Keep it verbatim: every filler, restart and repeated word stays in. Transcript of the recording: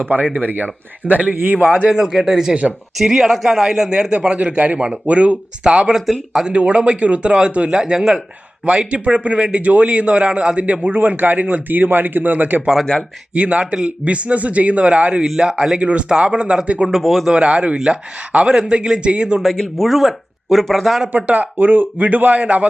പറയേണ്ടി വരികയാണ്. എന്തായാലും ഈ വാചകങ്ങൾ കേട്ടതിന് ശേഷം ചിരി അടക്കാനായില്ല. നേരത്തെ പറഞ്ഞൊരു കാര്യമാണ്, ഒരു സ്ഥാപനത്തിൽ അതിന്റെ ഉടമയ്ക്കൊരു ഉത്തരവാദിത്വമില്ല, ഞങ്ങൾ വയറ്റിപ്പിഴപ്പിന് വേണ്ടി ജോലി ചെയ്യുന്നവരാണ് അതിന്റെ മുഴുവൻ കാര്യങ്ങളും തീരുമാനിക്കുന്നതെന്നൊക്കെ പറഞ്ഞാൽ ഈ നാട്ടിൽ ബിസിനസ് ചെയ്യുന്നവരാരുമില്ല, അല്ലെങ്കിൽ ഒരു സ്ഥാപനം നടത്തിക്കൊണ്ട് പോകുന്നവരാരുമില്ല. അവരെന്തെങ്കിലും ചെയ്യുന്നുണ്ടെങ്കിൽ മുഴുവൻ ഒരു പ്രധാനപ്പെട്ട ഒരു വിടുവായൻ അവ.